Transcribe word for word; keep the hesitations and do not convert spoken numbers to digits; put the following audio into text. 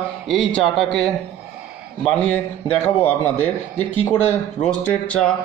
এই চাটাকে বানিয়ে দেখাবো আপনাদের যে কি করে রোস্টেড চা।